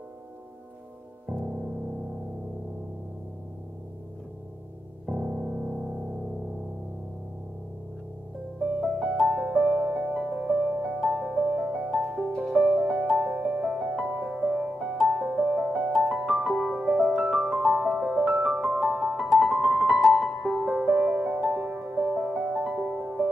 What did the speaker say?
(no speech)